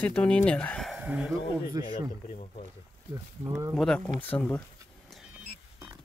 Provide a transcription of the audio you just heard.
Un inel. 81. Bă, da, cum sunt, bă.